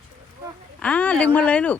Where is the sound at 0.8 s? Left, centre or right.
Centre.